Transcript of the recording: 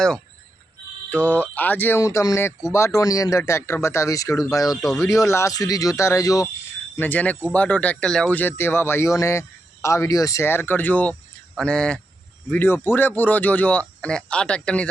તો આજે હું તમને કુબાટોની અંદર ટ્રેક્ટર બતાવીશ ખેડૂત ભાઈઓ. તો વિડીયો લાસ્ટ સુધી જોતા રહેજો અને જેને કુબાટો ટ્રેક્ટર લેવું છે તેવા ભાઈઓને આ વિડીયો શેર કરજો અને વિડીયો પૂરેપૂરો જોજો અને આ ટ્રેક્ટરની.